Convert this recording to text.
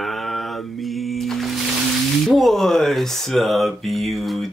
What's up, YouTube?